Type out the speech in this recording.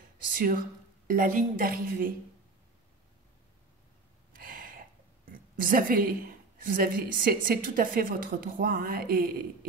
sur la ligne d'arrivée. C'est tout à fait votre droit, hein, et